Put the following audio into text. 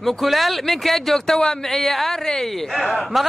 Mukulaal minkee joogta waa miciye aareeye.